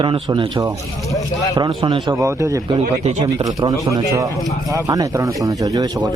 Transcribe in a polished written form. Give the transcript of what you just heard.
306, 306 ભાવ થયો છે. પીળી પત્તી છે મિત્રો, 306 અને 306 જોઈ શકો છો.